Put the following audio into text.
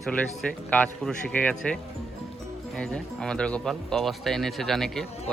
চলে এসছে, কাজ পুরো শিখে গেছে। এই যে আমাদের গোপাল ক বস্তা এনেছে জানে কে।